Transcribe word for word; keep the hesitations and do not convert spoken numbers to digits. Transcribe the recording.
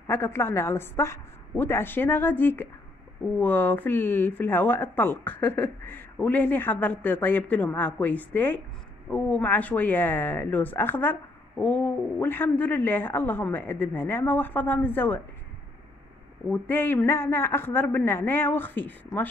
هكا طلعنا على السطح وتعشينا غاديك وفي في الهواء الطلق. ولهني حضرت طيبت لهم معاه كويس تاي ومع شوية لوز أخضر، والحمد لله، اللهم ادمها نعمه واحفظها من الزوال. وتاي منعنع أخضر بالنعناع وخفيف ما.